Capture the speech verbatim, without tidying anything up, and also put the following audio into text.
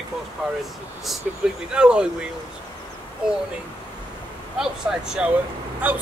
Horsepower engine, complete with alloy wheels, awning, outside shower, outside.